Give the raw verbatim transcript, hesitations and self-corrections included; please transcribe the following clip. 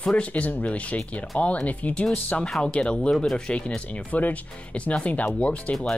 Footage isn't really shaky at all, and if you do somehow get a little bit of shakiness in your footage, it's nothing that warp stabilization.